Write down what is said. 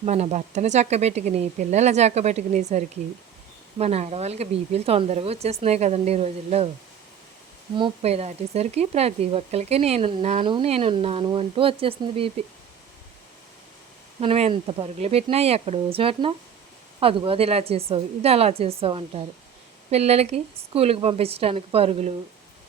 మన భర్తను చక్కబెట్టుకుని పిల్లల్ని చక్కబెట్టుకునేసరికి మన ఆడవాళ్ళకి బీపీలు తొందరగా వచ్చేస్తున్నాయి కదండి ఈ రోజుల్లో. 30 దాటేసరికి ప్రతి ఒక్కరికి నేనున్నాను నేనున్నాను అంటూ వచ్చేస్తుంది బీపీ. మనం ఎంత పరుగులు పెట్టినా ఎక్కడో చోటన అదిగో అది ఇలా చేస్తావు, ఇది అలా చేస్తావు అంటారు. పిల్లలకి స్కూల్కి పంపించడానికి పరుగులు.